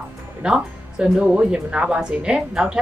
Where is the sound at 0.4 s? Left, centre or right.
Centre.